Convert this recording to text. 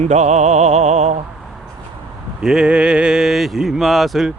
예, 이 맛을.